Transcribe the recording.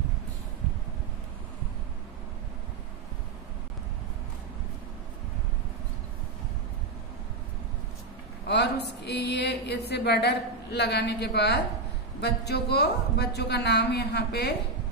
और उसके ये ऐसे बॉर्डर लगाने के बाद बच्चों का नाम यहाँ पे।